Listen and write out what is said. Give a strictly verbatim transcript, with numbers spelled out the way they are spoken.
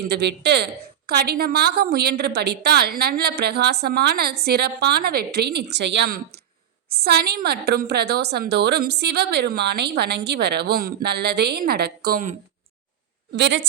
விட்டு கடினமாக முயன்று படித்தால் நல்ல பிரகாசமான சிறப்பான வெற்றி நிச்சயம். சனி மற்றும் பிரதோஷம் தோறும் சிவபெருமானை வணங்கி வரவும், நல்லதே நடக்கும். விருச்சிக.